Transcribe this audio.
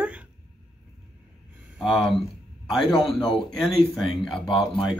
I don't know anything about my